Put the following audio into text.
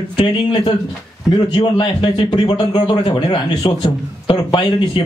ट्रेनिङले त मेरो जीवन लाइफलाई चाहिँ परिवर्तन गर्दो रहेछ भनेर हामी सोध्छौँ, तर बाहिर निस्के।